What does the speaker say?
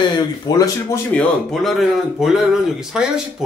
여기 보일러실 보시면 보일러는 여기 상향식.